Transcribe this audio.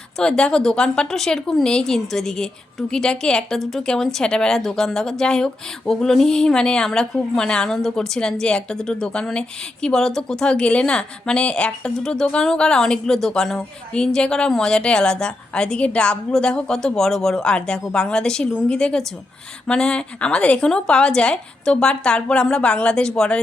তো দেখো দোকানপাটও সেরকম নেই কিন্তু এদিকে, টুকিটাকি একটা দুটো কেমন ছেঁটা বেড়া দোকান দেখো। যাই হোক, ওগুলো নিয়েই মানে আমরা খুব মানে আনন্দ করছিলাম যে একটা দুটো দোকান, মানে কি বলতো, কোথাও গেলে না মানে একটা দুটো দোকান হোক আর অনেকগুলো দোকান হোক, এনজয় করার মজাটাই আলাদা। আর এদিকে ডাবগুলো দেখো কত বড় বড়। আর দেখো বাংলাদেশি লুঙ্গি দেখেছো, মানে আমাদের এখানেও পাওয়া যায় তো, বাট তারপর আমরা বাংলাদেশ বর্ডারে।